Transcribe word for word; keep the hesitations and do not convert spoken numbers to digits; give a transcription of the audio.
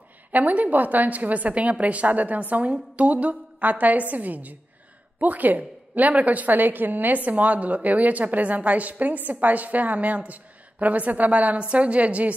É muito importante que você tenha prestado atenção em tudo até esse vídeo. Por quê? Lembra que eu te falei que nesse módulo eu ia te apresentar as principais ferramentas para você trabalhar no seu dia a dia?